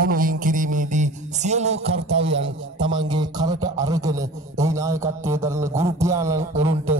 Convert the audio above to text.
පුහුණු කිරීමේදී සියලු කර්තව්‍යයන් තමන්ගේ කරට අරගෙන එහි නායකත්වය දරන ගුරු පියාණන් වරුන්ට.